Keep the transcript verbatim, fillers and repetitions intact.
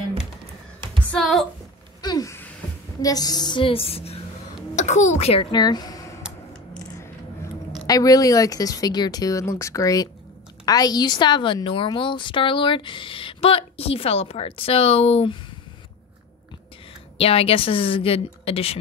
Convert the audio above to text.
So, this is a cool character. I really like this figure too. It looks great. I used to have a normal Star-Lord, but he fell apart. So, yeah, I guess this is a good addition.